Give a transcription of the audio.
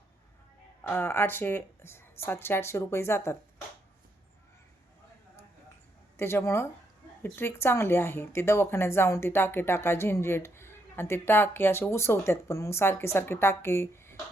800, 700-800 रुपये जातात. त्याच्यामुळं ही ट्रिक चांगली आहे. ते दवाखान्यात जाऊन ते टाके टाका झंझट, आणि ते टाके असे उसवतात पण मग सारखे सारखे टाके.